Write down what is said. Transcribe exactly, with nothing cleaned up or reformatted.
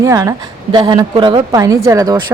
ആണ്. ദഹനക്കുറവ്, പനി, ജലദോഷം.